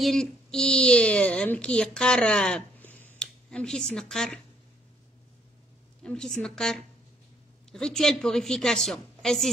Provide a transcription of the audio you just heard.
I, amek i yeqqar, amek i s-neqqar? Amek i s-neqqar? Rituel purification.